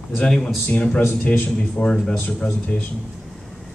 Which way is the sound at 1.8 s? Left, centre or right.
Centre.